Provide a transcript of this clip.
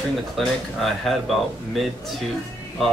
During the clinic, I had about mid to